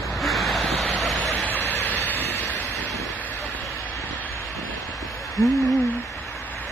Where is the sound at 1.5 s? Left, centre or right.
Left.